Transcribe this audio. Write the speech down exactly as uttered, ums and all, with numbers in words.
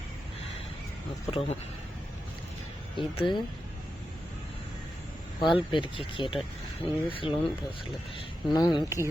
அப்புறம் இது பால் பெருக்கி கீரை. இது சிலோன் பஸ்ஸில் இன்னும்.